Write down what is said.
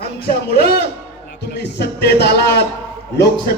आमच्यामुळं तुम्ही सत्तेत आलात. लोकसभे.